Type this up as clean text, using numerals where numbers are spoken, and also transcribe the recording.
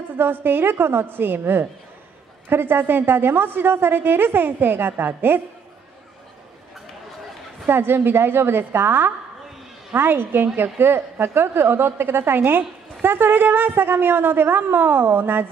活動しているこのチーム、カルチャーセンターでも指導されている先生方です。さあ、準備大丈夫ですか？はい、元気よくかっこよく踊ってくださいね。さあ、それでは相模大野ではもうおなじ